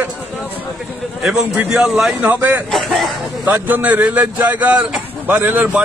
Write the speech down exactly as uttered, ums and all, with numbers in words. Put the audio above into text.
এবং BDR line হবে, তার জন্য রেলের জায়গার বা রেলের।